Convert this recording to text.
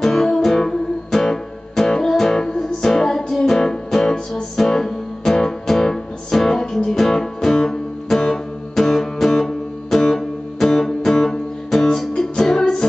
What else could I do? So I said, I'll see what I can do. I took it to